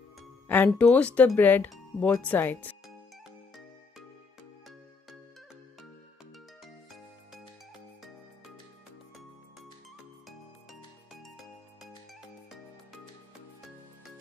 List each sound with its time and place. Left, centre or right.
0.5 s speech: centre